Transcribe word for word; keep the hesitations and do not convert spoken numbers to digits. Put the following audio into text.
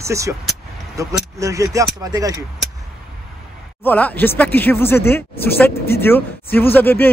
C'est sûr. Donc l'Angleterre, ça va dégager. Voilà, j'espère que je vais vous aider sur cette vidéo. Si vous avez bien